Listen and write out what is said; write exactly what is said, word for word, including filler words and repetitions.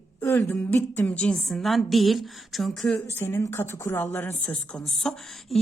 Öldüm bittim cinsinden değil. Çünkü senin katı kuralların söz konusu.